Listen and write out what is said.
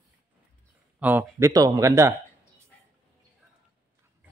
Oh, dito maganda.